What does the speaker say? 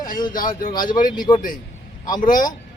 একদম রাজবাড়ির নিকটেই আমরা।